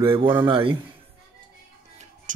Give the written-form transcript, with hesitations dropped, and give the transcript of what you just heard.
Uyayibona nayi.